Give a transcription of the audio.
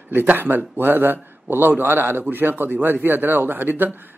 لتحمل، وهذا والله تعالى على كل شيء قدير. وهذه فيها دلالة واضحة جدا.